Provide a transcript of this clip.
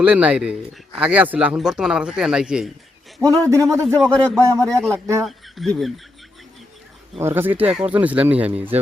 বলে নাই রে, আগে আসছিল, এখন বর্তমানে আমার কাছে টাকা নাই কে। 15 দিনের মধ্যে যে করে এক ভাই আমার 1 লাখ টাকা দিবেন। ওর কাছে কি টাকা কর্জ নিয়েছিলাম নি আমি যে?